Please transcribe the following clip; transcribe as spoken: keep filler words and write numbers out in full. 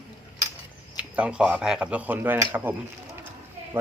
ต้องขออภัยกับทุกคนด้วยนะครับผม